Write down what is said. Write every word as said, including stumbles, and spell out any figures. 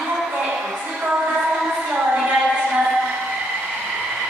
ってご通行くださいますようお願いいたします。